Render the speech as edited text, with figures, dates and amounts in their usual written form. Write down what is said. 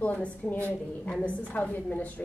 In this community, and this is how the administration.